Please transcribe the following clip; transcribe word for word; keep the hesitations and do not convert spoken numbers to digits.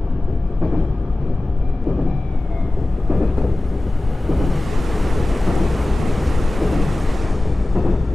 (no speech)